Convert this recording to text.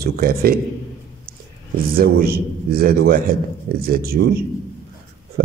تكافئ الزوج Z1 Z2.